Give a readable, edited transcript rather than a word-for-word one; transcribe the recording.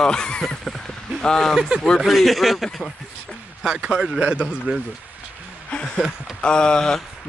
We're pretty. That car's red, those rims are.